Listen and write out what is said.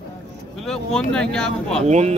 Puli 10 dan kami bor. 10.